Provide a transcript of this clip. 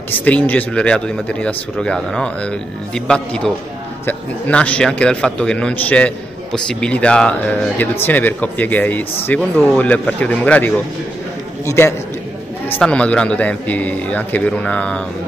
Che stringe sul reato di maternità surrogata, no? Il dibattito nasce anche dal fatto che non c'è possibilità di adozione per coppie gay. Secondo il Partito Democratico stanno maturando tempi anche per una